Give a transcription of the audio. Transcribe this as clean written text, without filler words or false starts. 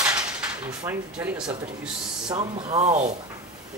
And you find telling yourself that if you somehow